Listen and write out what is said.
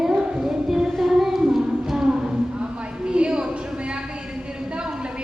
பிரித்திருக்கவே மாட்டான். ஆமா, இப்படியே ஒற்றுமையாக இருந்திருந்தா உங்களை.